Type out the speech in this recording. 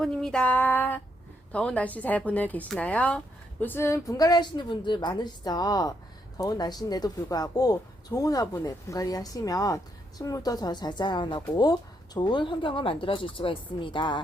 입니다. 더운 날씨 잘 보내고 계시나요? 요즘 분갈이 하시는 분들 많으시죠? 더운 날씨인데도 불구하고 좋은 화분에 분갈이 하시면 식물도 더 잘 자라나고 좋은 환경을 만들어 줄 수가 있습니다.